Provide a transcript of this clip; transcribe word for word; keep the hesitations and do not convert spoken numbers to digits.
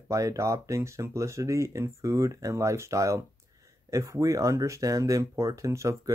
By adopting simplicity in food and lifestyle. If we understand the importance of good